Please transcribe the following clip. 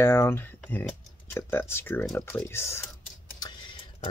Down and get that screw into place.